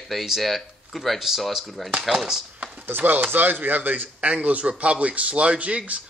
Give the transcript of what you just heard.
These out. Good range of size, good range of colours. As well as those, we have these Anglers Republic slow jigs.